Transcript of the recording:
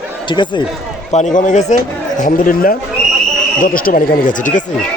ঠিক আছে, পানি কমে গেছে আলহামদুলিল্লাহ, যথেষ্ট পানি কমে গেছে, ঠিক আছে।